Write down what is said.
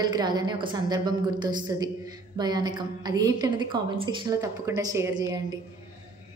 రాగానే ఒక సందర్భం గుర్తొస్తుంది, భయానకం. అది ఏంటనేది కామెంట్ సెక్షన్లో తప్పకుండా షేర్ చేయండి.